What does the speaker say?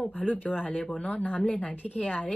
ဘာလို့ပြောတာလဲပေါ့နော်နားမလည်နိုင်ဖြစ်ခဲ့ရတယ်။